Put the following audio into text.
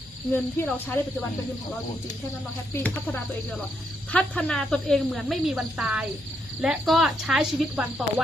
เงินที่เราใช้ในปัจจุบันเป็นเงินของเราจริงๆแค่นั้นเรา happy พัฒนาตัวเองตลอดพัฒนาตนเองเหมือนไม่มีวันตาย และก็ใช้ชีวิตวันต่อวัน